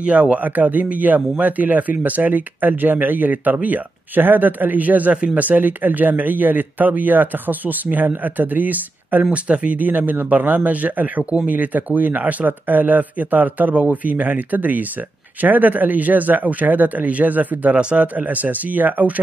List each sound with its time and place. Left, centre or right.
0.0 s speech: right
5.1 s speech: right
5.4 s speech: right
17.7 s speech: right
18.0 s speech: right